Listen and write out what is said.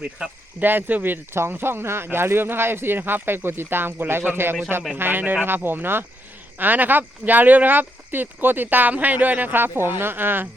วิดครับ แดนเซอร์วิสสองช่องนะฮะอย่าลืมนะครับ FC นะครับไปกดติดตามกดไลค์กดแชร์กด subscribe ให้ด้วยนะครับผมเนาะ นะครับ อย่าลืมนะครับ กดติดตามให้ด้วยนะครับผมเนาะ